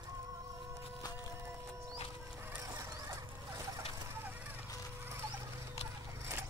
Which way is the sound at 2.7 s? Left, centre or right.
Right.